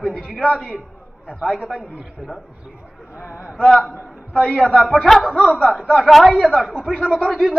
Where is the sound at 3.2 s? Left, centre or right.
Left.